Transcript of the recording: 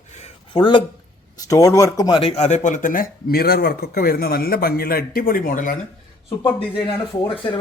Full stone വർക്കും അതേപോലെ തന്നെ മിറർ വർക്കൊക്കെ വരുന്ന നല്ല ഭംഗിയുള്ള അടിപൊളി മോഡലാണ്. സൂപ്പർ ഡിസൈനാണ്. 4XL.